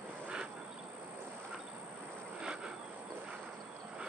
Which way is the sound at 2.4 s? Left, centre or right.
Right.